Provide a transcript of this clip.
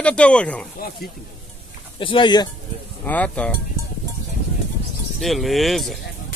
Cadê teu hoje, irmão? Só aqui, tio. Esse daí é? Ah, tá. Beleza.